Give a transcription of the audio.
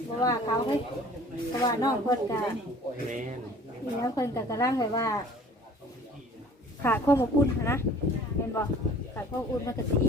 บ่ว่าเขาเฮ้ย เพราะว่าน้องเพิ่นก็ แม่น นี่นะเพิ่นก็กำลังแบบว่า ขาดความอบอุ่นหั้นนะ แม่นบ่ขาดความอบอุ่นมันก็สิ